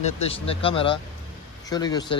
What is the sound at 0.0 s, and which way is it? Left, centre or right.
Speech, centre.